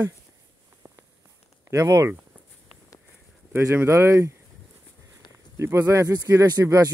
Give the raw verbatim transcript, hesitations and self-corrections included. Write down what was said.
Jawohl. To jedziemy dalej. I pozdrawiam wszystkich leśnych braci.